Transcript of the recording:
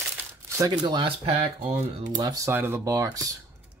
Second to last pack on the left side of the box.